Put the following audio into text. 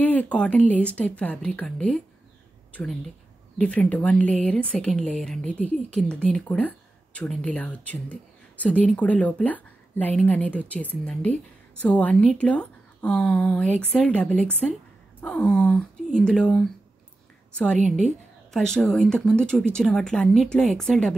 Cotton Lay's type fabric అండి. చూడండి, different one layer, second layer అండి. ఇది కింద దీనికి కూడా చూడండి ఇలా వచ్చింది. సో దీనికి కూడా లోపల లైనింగ్ అనేది వచ్చేసిందండి. సో అన్నిట్లో XL, double XL ఇందులో, సారీ అండి, ఫస్ట్ ఇంతకుముందు చూపించిన వాటిలో అన్నిట్లో XL, double.